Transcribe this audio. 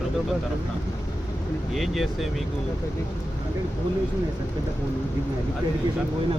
ప్రభుత్వం తరఫున ఏం చేస్తే మీకు? అంటే పోల్ వేసి ఉన్నాయి సార్, పెద్ద pole, lift irrigation పోయినా.